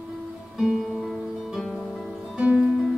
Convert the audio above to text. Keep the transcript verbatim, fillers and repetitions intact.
(no speech)